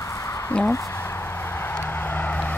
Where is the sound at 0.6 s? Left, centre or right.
Left.